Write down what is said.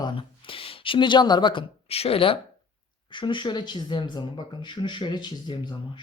Alanı. Şimdi canlar bakın şöyle şunu şöyle çizdiğim zaman, bakın şunu şöyle çizdiğim zaman.